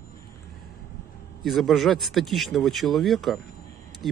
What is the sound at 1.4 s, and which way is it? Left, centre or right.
Speech, centre.